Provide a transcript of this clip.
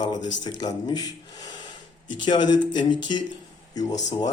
Desteklenmiş. 2 adet M2 yuvası var.